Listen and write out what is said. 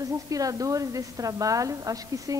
Inspiradores desse trabalho. Acho que sem